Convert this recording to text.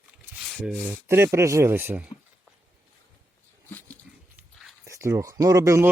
Три прижилися. З трьох. Ну, робив.